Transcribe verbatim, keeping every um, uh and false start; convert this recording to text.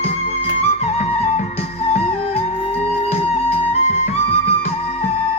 (no speech)